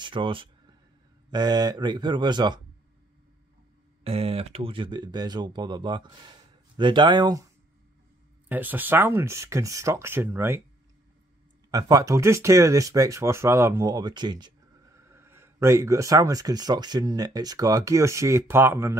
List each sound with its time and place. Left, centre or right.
0.0 s a sound: right
1.3 s speech: centre
4.0 s speech: right
8.5 s speech: centre
11.7 s speech: centre